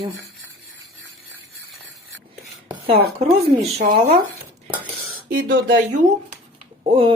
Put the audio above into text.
Так, розмішала і додаю.